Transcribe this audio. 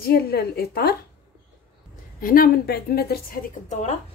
ديال الإطار. هنا من بعد ما درت هذيك الدورة.